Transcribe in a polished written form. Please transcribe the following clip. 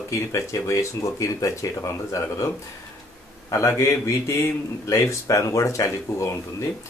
కీని ప్రెస్ చేయబోయేసి ఇంకో కీని ప్రెస్ చేయడం అనేది జరగదు. అలాగే వీటి లైఫ్ స్పాన్ కూడా చాలా ఎక్కువగా ఉంటుంది.